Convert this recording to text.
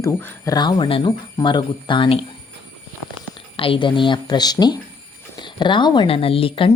ರಾವಣನು ಮರುಗುತ್ತಾನೆ. ಐದನೆಯ ಪ್ರಶ್ನೆ, ರಾವಣನಲ್ಲಿ.